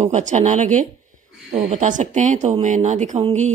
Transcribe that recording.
को अच्छा ना लगे तो बता सकते हैं, तो मैं ना दिखाऊंगी।